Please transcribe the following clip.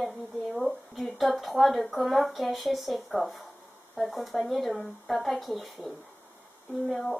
Vidéo du top 3 de comment cacher ses coffres, accompagné de mon papa qui filme. Numéro